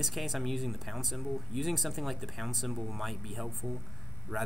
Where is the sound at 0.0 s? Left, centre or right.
Centre.